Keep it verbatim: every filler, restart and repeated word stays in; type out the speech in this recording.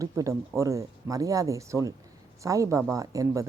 குறிப்பிடும் ஒரு மரியாதை சொல் சாய்பாபா என்பது.